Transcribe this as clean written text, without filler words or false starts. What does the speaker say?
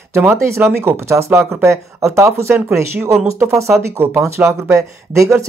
जमात इस्लामी को 50 लाख रुपए, अल्ताफ़ हुसैन कुरैशी और मुस्तफ़ा सादिक को 5 लाख रुपए, दीगर।